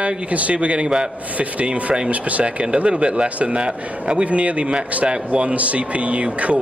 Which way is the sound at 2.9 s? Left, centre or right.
Right.